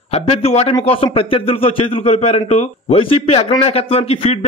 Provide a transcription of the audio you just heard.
అభ్యర్థి ఓటమి కోసం ప్రత్యర్థులతో చేతులు కలిపారంటూ వైసీపీ అగ్రనాయకత్వానికి ఫీడ్బ్యాక్.